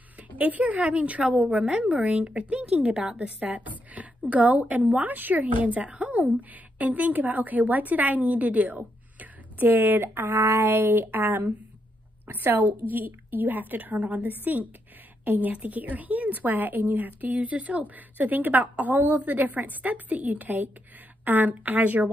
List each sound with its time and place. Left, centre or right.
0.4 s a woman's voice: right
3.3 s a sound: right
4.3 s a woman's voice: right
9.7 s a woman's voice: right